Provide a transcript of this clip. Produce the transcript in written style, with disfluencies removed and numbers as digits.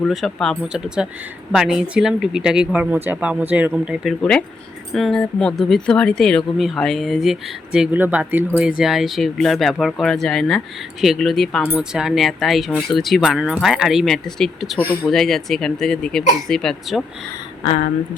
সব পা মোচা টোচা বানিয়েছিলাম, টুকিটাকি ঘর মোচা পা মোচা এরকম টাইপের করে। মধ্যবিত্ত বাড়িতে এরকমই হয় যে যেগুলো বাতিল হয়ে যায় সেগুলো আর ব্যবহার করা যায় না, সেগুলো দিয়ে পা মোছা, ন্যাতা এই সমস্ত কিছুই বানানো হয়। আর এই ম্যাট্রেসটা একটু ছোটো বোঝাই যাচ্ছে এখান থেকে দেখে বুঝতেই পারছো।